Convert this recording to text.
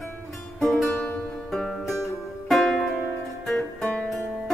(no speech)